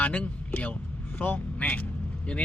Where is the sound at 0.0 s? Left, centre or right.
Left.